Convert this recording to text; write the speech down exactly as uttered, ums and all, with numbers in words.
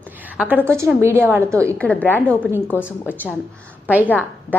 అక్కడికొచ్చిన media వాళ్ళతో ఇక్కడ brand opening కోసం వచ్చాను, పైగా.